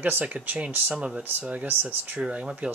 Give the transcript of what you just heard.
I guess I could change some of it, so I guess that's true. I might be able